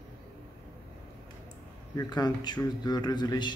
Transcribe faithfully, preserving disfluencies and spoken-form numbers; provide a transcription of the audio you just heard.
You can choose the resolution.